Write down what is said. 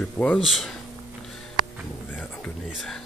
Was. Move that underneath.